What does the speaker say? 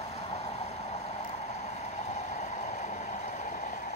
(no speech)